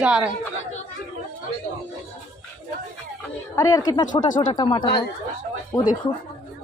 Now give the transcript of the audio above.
जा रहे हैं। अरे यार कितना छोटा छोटा टमाटर है, वो देखो।